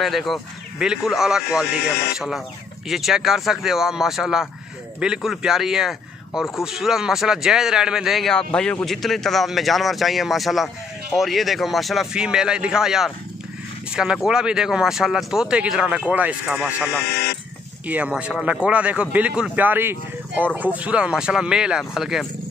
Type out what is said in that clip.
देखो बिल्कुल आला क्वालिटी के माशाल्लाह, ये चेक कर सकते हो आप माशाल्लाह, बिल्कुल प्यारी है और खूबसूरत माशाल्लाह। जायज़ रेट में देंगे आप भाइयों को जितनी तादाद में जानवर चाहिए माशाल्लाह। और ये देखो माशाल्लाह फीमेल है, दिखा यार इसका नकोड़ा भी देखो माशाल्लाह, तोते की तरह नकोड़ा इसका माशाल्लाह। ये है माशाल्लाह नकोड़ा देखो बिल्कुल प्यारी और खूबसूरत माशाल्लाह मेल है बल्कि।